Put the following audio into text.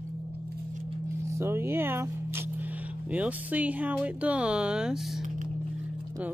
So yeah, we'll see how it does.